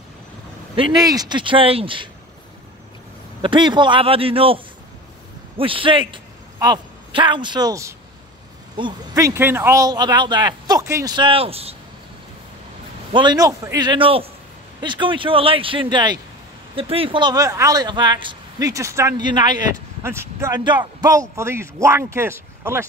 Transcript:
It needs to change. The people have had enough. We're sick of councils who thinking all about their fucking selves. Well, enough is enough. It's going to election day. The people of Halifax need to stand united and not vote for these wankers unless